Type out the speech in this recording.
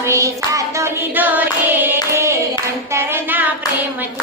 સાતો લીધો રે અંતરના પ્રેમથી.